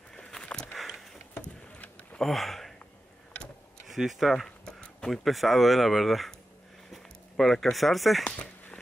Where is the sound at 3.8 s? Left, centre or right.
Centre.